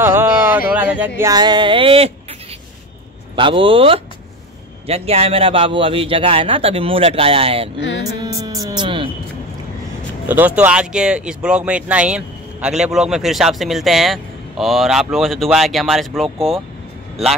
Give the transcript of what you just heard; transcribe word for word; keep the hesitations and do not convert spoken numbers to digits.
थोड़ा सा जग गया है बाबू, जग गया है मेरा बाबू, अभी जगा है ना तभी मुंह लटकाया है। तो दोस्तों आज के इस ब्लॉग में इतना ही, अगले ब्लॉग में फिर से आपसे मिलते हैं। और आप लोगों से दुआ है कि हमारे इस ब्लॉग को।